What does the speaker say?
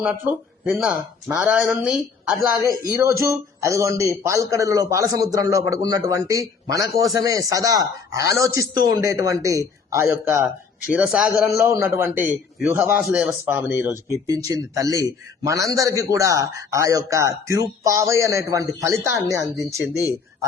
ఉన్నట్లు నిన్న నారాయణుణ్ణి, అట్లాగే ఈరోజు అదిగోండి పాల్కడలలో పాలసముద్రంలో పడుకున్నటువంటి మన కోసమే సదా ఆలోచిస్తూ ఉండేటువంటి ఆ యొక్క క్షీరసాగరంలో ఉన్నటువంటి వ్యూహవాసుదేవ స్వామిని ఈరోజు కీర్తించింది తల్లి. మనందరికీ కూడా ఆ యొక్క తిరుప్పావై అనేటువంటి ఫలితాన్ని అందించింది.